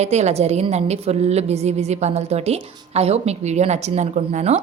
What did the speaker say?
అయితే ఇలా జరిగిందండి, full busy busy పనులతోటి. I hope మీకు వీడియో నచ్చింది అనుకుంటున్నాను.